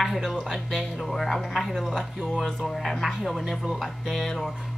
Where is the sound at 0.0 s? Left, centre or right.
Centre.